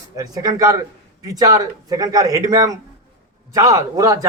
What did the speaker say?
সেখানকার টিচার, সেখানকার হেডম্যাম, যা ওরা যা।